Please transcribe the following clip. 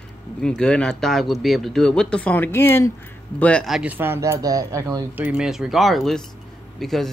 Looking good, and I thought I would be able to do it with the phone again, but I just found out that I can only do 3 minutes regardless, because